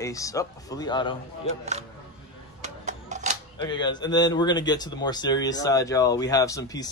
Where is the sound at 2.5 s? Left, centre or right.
Right.